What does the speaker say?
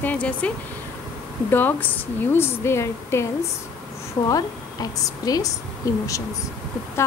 हैं, जैसे dogs use their tails for express emotions. कुत्ता।